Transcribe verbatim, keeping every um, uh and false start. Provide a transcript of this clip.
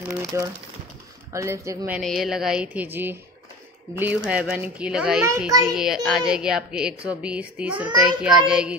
और लिपस्टिक मैंने ये लगाई थी जी, ब्लू हेवन की लगाई थी जी। ये आ जाएगी आपकी एक सौ बीस तीस रुपए की आ जाएगी।